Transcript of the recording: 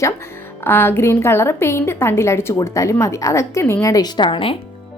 Green colour paint തണ്ടിലടിച്ച് കൊടുത്താലും മതി. അതൊക്കെ നിങ്ങളുടെ ഇഷ്ടമാണേ.